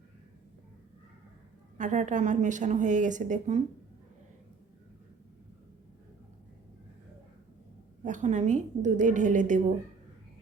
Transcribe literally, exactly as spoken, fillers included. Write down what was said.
আটাটা আমার মেশানো হয়ে গেছে দেখুন। এখন আমি দুধে ঢেলে দেব।